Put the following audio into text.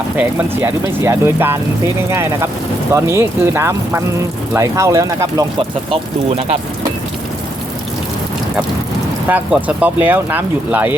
แผงมันเสียหรือไม่เสียโดยการ test ง่ายๆนะครับ ตอนนี้คือน้ำมันไหลเข้าแล้วนะครับ ลองกด stop ดูนะครับ ครับ ถ้ากด stop แล้วน้ำหยุดไหล